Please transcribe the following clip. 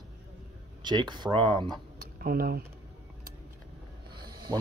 Jake Fromm. Oh no. One.